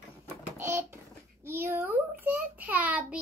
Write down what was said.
If you the tabby.